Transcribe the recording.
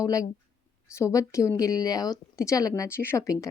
माऊला सोबत घेऊन गेलेले आहोत तिच्या लग्नाची शॉपिंग.